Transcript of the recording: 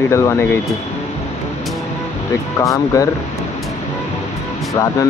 डलवाने गई थी। तो एक काम कर, रात में।